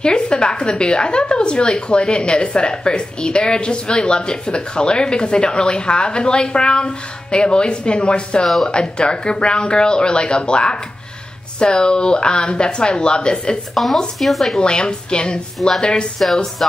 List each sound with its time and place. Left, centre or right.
0.0 s a woman's voice: left
14.2 s speech: centre
14.6 s a woman's voice: left